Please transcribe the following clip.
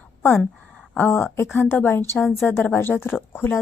पण एखादा बायचान्स जर दरवाजा जर खुला.